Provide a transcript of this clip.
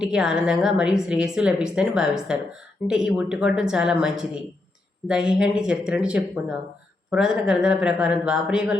ఇంటికి ఆనందంగా మరియు శ్రేయస్సు లభిస్తుందని భావిస్తారు. అంటే ఈ ఉట్టి కొట్టడం చాలా మంచిది. దహీహండి చరిత్రను చెప్పుకుందాం. పురాతన గ్రంథాల ప్రకారం ద్వాపరయుగంలో.